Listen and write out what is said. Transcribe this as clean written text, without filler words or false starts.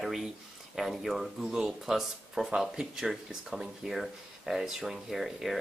And your Google Plus profile picture is coming here, it's showing here.